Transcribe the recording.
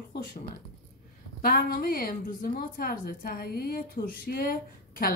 خوش اومدید. برنامه امروز ما طرز تهیه ترشی.